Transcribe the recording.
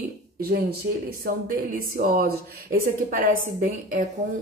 Gente, eles são deliciosos. Esse aqui parece bem com